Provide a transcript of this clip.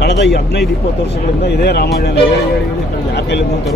ಕಳೆದ 15-20 ವರ್ಷಗಳಿಂದ ಇದೇ ರಾಮಾಯಣ ಹೇಳಿ ಹೇಳಿ ಹೇಳಿ ಯಾರ ಕೈಲಿಂದ.